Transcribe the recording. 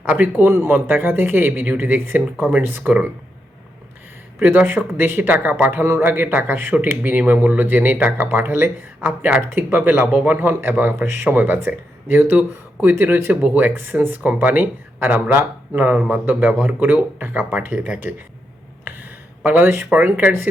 আপনি কোন মন্তাকা থেকে এই ভিডিওটি দেখছেন কমেন্টস করুন। প্রিয় দর্শক, দেশে টাকা পাঠানোর আগে টাকার সঠিক বিনিময় মূল্য জেনে টাকা পাঠালে আপনি আর্থিকভাবে লাভবান হন এবং আপনার সময় বাঁচে। যেহেতু কুয়েতে রয়েছে বহু এক্সচেঞ্জ কোম্পানি আর আমরা নানান মাধ্যম ব্যবহার করেও টাকা পাঠিয়ে থাকি। Bangladesh foreign currency.